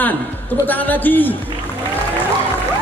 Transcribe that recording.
Tepuk tangan lagi.